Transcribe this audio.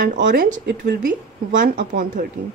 And orange it will be 1 upon 13.